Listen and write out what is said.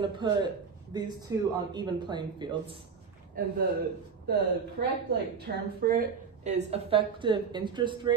To put these two on even playing fields. And the correct term for it is effective interest rate.